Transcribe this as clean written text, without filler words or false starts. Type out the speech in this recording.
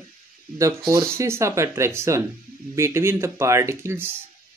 The forces of attraction between the particles.